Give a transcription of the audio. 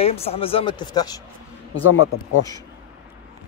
بصح مازال ما تفتحش، مازال ما طبقوش.